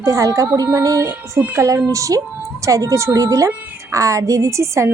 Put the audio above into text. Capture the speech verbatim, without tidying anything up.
হালকা পরিমাণে food colour মিশিয়ে চারিদিকে ছড়িয়ে দিলাম। আর দিয়ে দিচ্ছি। সান।